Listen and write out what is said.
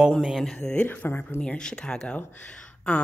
Womanhood for my premiere in Chicago.